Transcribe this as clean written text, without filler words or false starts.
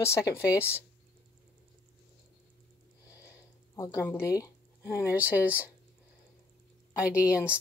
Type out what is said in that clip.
A second face. All grumbly. And there's his ID and